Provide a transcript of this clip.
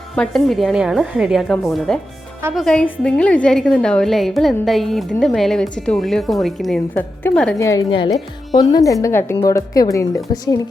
Mutton ബിരിയാണിയാണ് റെഡിയാക്കാൻ പോകുന്നത്. അപ്പോൾ ഗൈസ്, നിങ്ങൾ വിചാരിക്കുന്നുണ്ടാവും അല്ലേ, ഇവളെന്താ ഈ ഇതിന്റെ മേലെ വെച്ചിട്ട് ഉള്ളിയൊക്കെ മുറിക്കുന്നതെന്ന്. സത്യം പറഞ്ഞു കഴിഞ്ഞാൽ ഒന്നും രണ്ടും കട്ടിംഗ് ബോർഡൊക്കെ ഇവിടെ ഉണ്ട്. പക്ഷേ എനിക്ക്